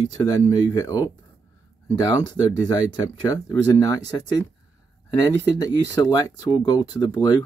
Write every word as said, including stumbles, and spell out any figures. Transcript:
To then move it up and down to the desired temperature. There is a night setting, and anything that you select will go to the blue.